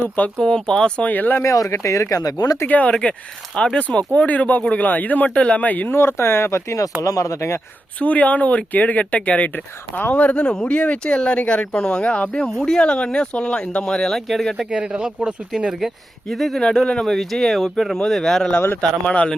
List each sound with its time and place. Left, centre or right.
0.3 s speech: centre
1.1 s speech: left
1.4 s speech: left
2.6 s speech: left
3.5 s speech: centre
3.8 s speech: left
5.9 s speech: left
7.0 s speech: left
7.9 s speech: left; by 14.7 s centre
14.7 s speech: centre
16.3 s speech: centre
16.6 s speech: centre
17.2 s speech: centre
18.8 s speech: left